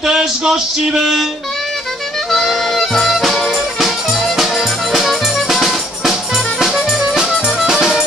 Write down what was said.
Też gościmy.